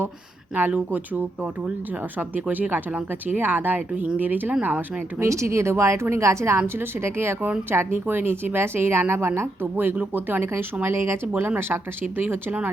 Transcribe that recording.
আলু, কচু, পটল সব দিয়ে করেছি, কাঁচা লঙ্কা চিড়ে আদা একটু হিং দিয়ে দিয়েছিলাম। নামার সময় একটু মিষ্টি দিয়ে দেবো। আর একটুখানি গাছের আম ছিল, সেটাকে এখন চাটনি করে নিয়েছি। ব্যাস এই রান্না বান্না। তবুও এগুলো করতে অনেকখানি সময় লেগে গেছে। বললাম না শাকটা সিদ্ধই হচ্ছিলো না।